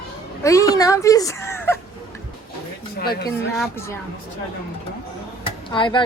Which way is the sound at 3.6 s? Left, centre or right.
Centre.